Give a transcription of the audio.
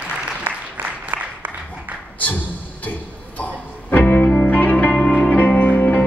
1, 2, 3, 4.